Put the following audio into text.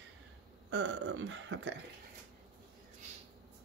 Okay.